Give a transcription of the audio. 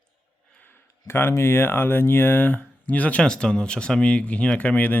Karmię je, ale nie za często. No, czasami ich nie nakarmię jeden.